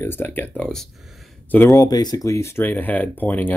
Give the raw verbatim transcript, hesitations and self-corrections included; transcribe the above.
That get those. So they're all basically straight ahead, pointing